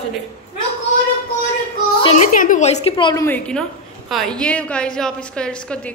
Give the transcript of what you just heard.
चले। रुको रुको रुको। सिमरत यहाँ पे वॉइस की प्रॉब्लम होगी ना। हाँ ये गाइस आप इसका देख।